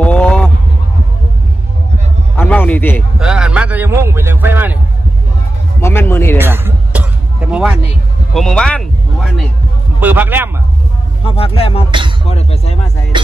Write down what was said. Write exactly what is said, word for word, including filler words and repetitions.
อันเมานี่ติ เอออันมาแต่ยังม่วงไปเลี้ยงไฟมานี่ บ่แม่นมื้อนี้เลยล่ะแต่เมื่อวานนี่ ผมมือบ้าน เมื่อวานนี่ ปือพักแรมอ่ะ เฮาพักแรมเฮาบ่ได้ไปไสมาไส